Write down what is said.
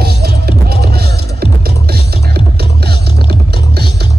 America.